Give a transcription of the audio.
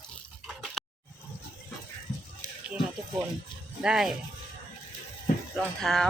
โอเคค่ะทุกคนได้ รองเท้า